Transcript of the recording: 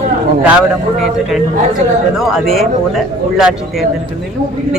திராவிட முன்னேற்ற கழகம் வெற்றி பெற்றதோ அதே போல உள்ளாட்சி தேர்தல்களிலும்.